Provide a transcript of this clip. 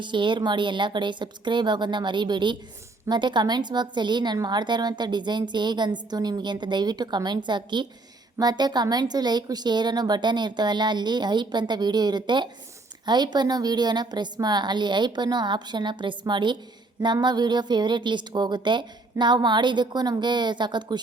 Share ಮಾಡಿ ಎಲ್ಲ ಕಡೆ. ಸಬ್ಸ್ಕ್ರೈಬ್ ಆಗೋದನ್ನ ಮರಿಬೇಡಿ. ಮತ್ತು ಕಮೆಂಟ್ಸ್ ಬಾಕ್ಸಲ್ಲಿ ನಾನು ಮಾಡ್ತಾ ಇರುವಂಥ ಡಿಸೈನ್ಸ್ ಹೇಗೆ ಅನಿಸ್ತು ನಿಮಗೆ ಅಂತ ದಯವಿಟ್ಟು ಕಮೆಂಟ್ಸ್ ಹಾಕಿ. ಮತ್ತು comments, like, share ಅನ್ನೋ ಬಟನ್ ಇರ್ತಾವಲ್ಲ, ಅಲ್ಲಿ ಹೈಪ್ ಅಂತ ವೀಡಿಯೋ ಇರುತ್ತೆ. ಹೈಪ್ ಅನ್ನೋ ವೀಡಿಯೋನ ಪ್ರೆಸ್ ಅಲ್ಲಿ ಹೈಪ್ ಅನ್ನೋ ಆಪ್ಷನ್ನ ಪ್ರೆಸ್ ಮಾಡಿ. ನಮ್ಮ ವೀಡಿಯೋ ಫೇವ್ರೇಟ್ ಲಿಸ್ಟ್ಗೆ ಹೋಗುತ್ತೆ. ನಾವು ಮಾಡಿದ್ದಕ್ಕೂ ನಮಗೆ ಸಖತ್ ಖುಷಿ.